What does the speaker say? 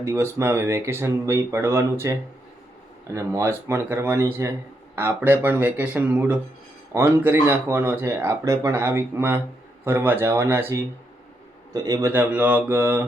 દિવસમાં હવે વેકેશન બી પડવાનું છે અને મોજ પણ કરવાની છે. આપણે પણ vacation mood on કરી નાખવાનો છે. આપણે પણ આ વીકમાં ફરવા જવાના છીએ, તો એ બધા વ્લોગ.